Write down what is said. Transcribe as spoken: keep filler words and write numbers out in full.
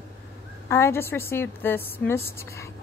I just received this mist.